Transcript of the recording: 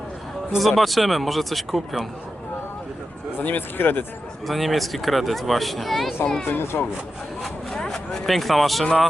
No zobaczymy, może coś kupią. Za niemiecki kredyt. Za niemiecki kredyt właśnie. No, samym to nie zrobię. Piękna maszyna.